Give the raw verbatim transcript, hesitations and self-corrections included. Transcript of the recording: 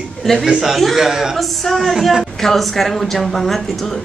Lebih besar juga ya. Besar ya. Kalau sekarang hujan banget itu.